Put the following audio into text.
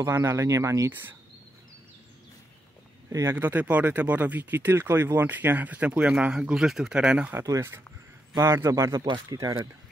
Ale nie ma nic. Jak do tej pory te borowiki tylko i wyłącznie występują na górzystych terenach, a tu jest bardzo, bardzo płaski teren.